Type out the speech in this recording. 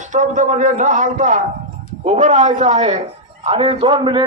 स्तब्ध म्हणजे न हालता उभं राहायचं आहे आणि 2 मिनिट.